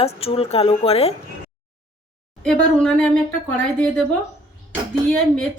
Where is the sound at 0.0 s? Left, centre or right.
Left.